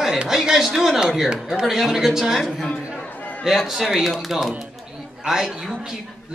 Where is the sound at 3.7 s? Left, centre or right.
Centre.